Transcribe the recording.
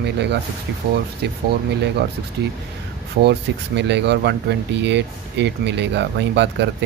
मिलेगा, 64 से 4 मिलेगा और 64 6 मिलेगा और 128 8 मिलेगा। वहीं बात करते।